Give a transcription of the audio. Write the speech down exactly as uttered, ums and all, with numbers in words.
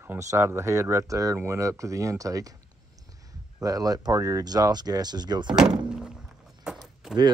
On the side of the head right there and went up to the intake. That let part of your exhaust gases go through. This.